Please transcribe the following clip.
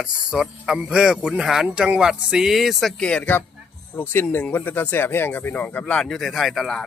สดอำเภอขุนหาญจังหวัดศรีสะเกษครับ ลูกชิ้นนึ่งเพิ่นเป็นตาแซ่บแฮงครับพี่น้องครับ ร้านอยู่ท้ายๆ ตลาด